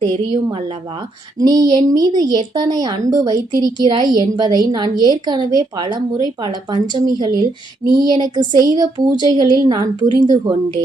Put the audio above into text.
தெரியும் அல்லவா? நீ என் மீது எத்தனை அன்பு வைத்திருக்கிறாய் என்பதை நான் ஏற்கனவே பல முறை பல பஞ்சமிகளில் நீ எனக்கு செய்த பூஜைகளில் நான் புரிந்து கொண்டேன்.